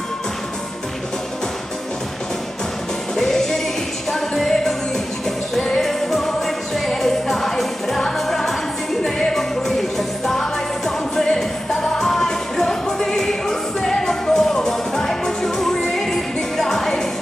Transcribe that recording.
Тече річка невеличка, через гори, через гай, рано вранці небо кличе, вставай, сонце, вставай, розбуди усе навколо, хай почує рідний край.